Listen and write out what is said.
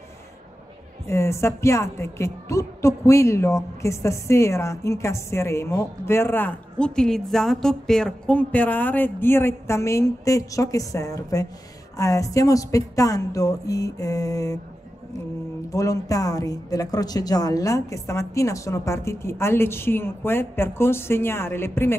Sappiate che tutto quello che stasera incasseremo verrà utilizzato per comprare direttamente ciò che serve. Stiamo aspettando i volontari della Croce Gialla che stamattina sono partiti alle 5 per consegnare le prime